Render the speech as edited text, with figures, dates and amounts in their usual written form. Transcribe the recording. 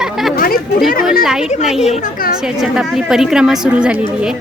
बिलकुल लाईट नाही आहे. अशा याच्यात आपली परिक्रमा सुरू झालेली आहे.